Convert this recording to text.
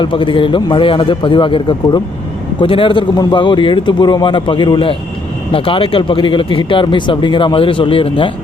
பகுதிகளிலும் மழையானது பதிவாக இருக்கக்கூடும். கொஞ்ச நேரத்திற்கு முன்பாக ஒரு எழுத்துப்பூர்வமான பகிர்வில் நான் காரைக்கால் பகுதிகளுக்கு hit or miss அப்படிங்கிற மாதிரி சொல்லியிருந்தேன்.